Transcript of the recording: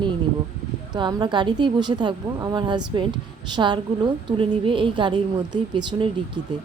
নিয়ে নিব। তো আমরা গাড়িতেই বসে থাকবো, আমার হাজব্যান্ড সারগুলো তুলে নিবে এই গাড়ির মধ্যেই পেছনের ডিক্কিতে।